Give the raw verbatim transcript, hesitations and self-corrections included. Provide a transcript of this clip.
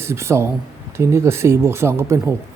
สิบสอง ทีนี้ก็สี่บวกสองก็เป็นหก